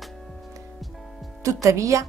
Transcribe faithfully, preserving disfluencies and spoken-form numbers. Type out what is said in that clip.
Tuttavia,